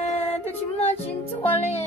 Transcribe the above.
Twb tsis muaj tsis ntxuag li.